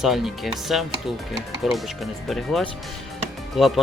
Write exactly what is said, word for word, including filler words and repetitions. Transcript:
Сальники С М, втулки, коробочка не збереглась. Клапан.